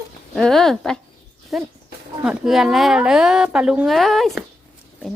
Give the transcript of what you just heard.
เออ ไป ขึ้นหอดเฮือนแล้วเด้อปลาลุงเอ้ย ไป